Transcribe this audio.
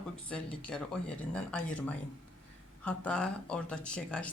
Bu güzellikleri o yerinden ayırmayın. Hatta orada çiçek.